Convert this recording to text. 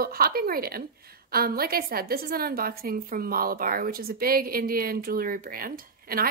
Hopping right in, like I said, this is an unboxing from Malabar, which is a big Indian jewelry brand, and I